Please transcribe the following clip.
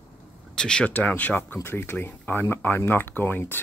To shut down shop completely. I'm not going to.